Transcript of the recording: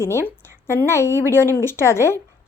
ನನ್ನ ಈ ವಿಡಿಯೋ ನಿಮ್ಗೆ ಇಷ್ಟ ಆದರೆ.